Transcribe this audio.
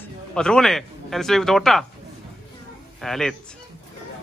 Vad tror ni? Är ni sugen på tårta? Härligt.